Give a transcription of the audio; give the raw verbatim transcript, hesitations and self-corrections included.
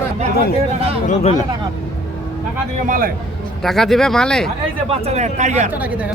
টাকা দিবে মালে। টাকা দিবে মালে। এই যে বাচ্চা টাইগার।